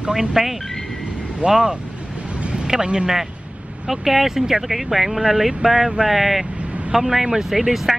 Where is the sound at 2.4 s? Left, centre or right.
Right.